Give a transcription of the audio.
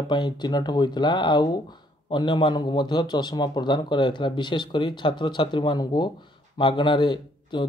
ପାଇଁ ଚିହ୍ନଟ ହୋଇଥିଲା, ଆଉ ଅନ୍ୟମାନଙ୍କୁ ମଧ୍ୟ ଚଷମା ପ୍ରଦାନ କରାଯାଇଥିଲା। ବିଶେଷ କରି ଛାତ୍ରଛାତ୍ରୀମାନଙ୍କୁ ମାଗଣାରେ।